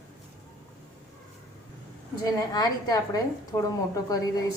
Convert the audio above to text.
જેને આ રીતે આપણે થોડો મોટો કરી દઈશું.